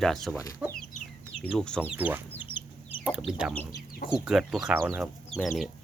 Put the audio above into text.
ดาสวรรค์ มีลูกสองตัว กับเป็นดำคู่เกิดตัวขาวนะครับ แม่นี้